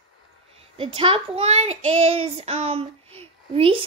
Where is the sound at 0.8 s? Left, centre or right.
Right.